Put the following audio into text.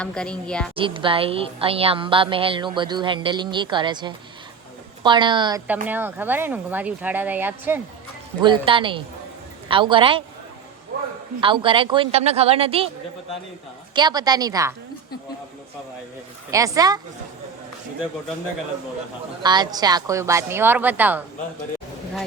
કામ કરીને ગયા. જીતભાઈ અહીંયા અંબા મહેલનું બધું હેન્ડલિંગ એ કરે છે. પણ તમને ખબર હે ને, ઊંઘમાંથી ઉઠાડ્યા હતા, યાદ છે ને? ભૂલતા નહીં. આવું કરાય? આવું કરાય કોઈ? તમને ખબર નથી? मुझे पता नहीं था। क्या पता नहीं था? वो आप लोग कब आए हैं? ऐसा? मुझे गोटम ने गलत बोला था। अच्छा, कोई बात नहीं। और बताओ। बस बढ़िया।